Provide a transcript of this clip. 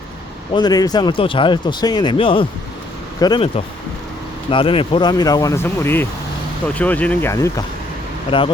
오늘의 일상을 또 잘 또 수행해내면 그러면 또 나름의 보람이라고 하는 선물이 또 주어지는 게 아닐까 라고.